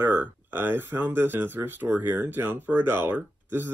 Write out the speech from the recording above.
I found this in a thrift store here in town for $1. This is